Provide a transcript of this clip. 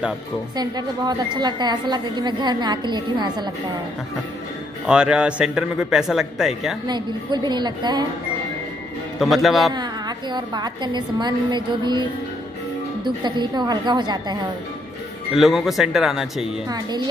आपको? सेंटर तो बहुत अच्छा लगता है, ऐसा लगता है कि मैं घर में आके लेटी हूँ, ऐसा लगता है। और सेंटर में कोई पैसा लगता है क्या? नहीं, बिल्कुल भी नहीं लगता है। तो मतलब आप यहाँ आके और बात करने से मन में जो भी दुख तकलीफ है वो हल्का हो जाता है। और लोगों को सेंटर आना चाहिए। हाँ, डेली।